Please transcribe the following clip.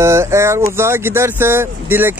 Eğer uzağa giderse dilek.